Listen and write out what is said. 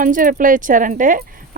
మంచి రిప్లై ఇచ్చారంటే.